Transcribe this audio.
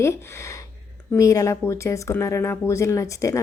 మీరు ఎలా పూజ చేసుకున్నారు? నా పూజలు నచ్చితే నా